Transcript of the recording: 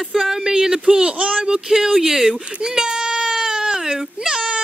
Throw me in the pool or I will kill you. No! No!